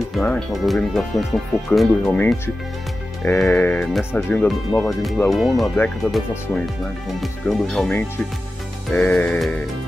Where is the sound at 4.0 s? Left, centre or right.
Left.